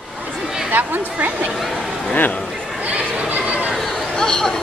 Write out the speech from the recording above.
Isn't that one's friendly? Yeah.